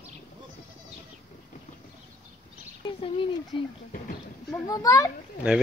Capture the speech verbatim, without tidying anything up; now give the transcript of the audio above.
Minicik. Baba bak. Evet.